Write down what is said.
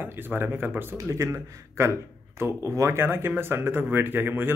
इस बारे में कल परसों, लेकिन कल तो हुआ क्या ना कि मैं संडे तक वेट किया कि मुझे।